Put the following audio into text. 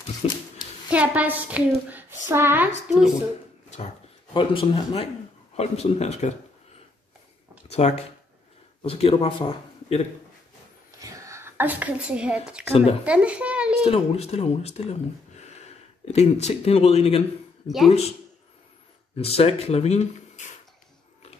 Kan jeg bare skrive, far, du er sød. Tak. Hold dem sådan her. Nej, hold dem sådan her, skat. Tak. Og så giver du bare far et. Og så kan du se her, så kommer Sådan der. Den her lige. Stille og roligt, stille og roligt, stille og roligt. Det er en rød en igen. En Bulls. En Zach LaVine.